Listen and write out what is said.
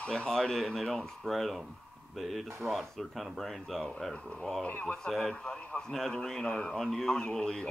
They hide it and they don't spread them. It just rots their kind of brains out after a while. It's said Nazarene are unusually